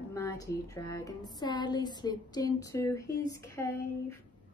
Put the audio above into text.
Mighty dragon sadly slipped into his cave.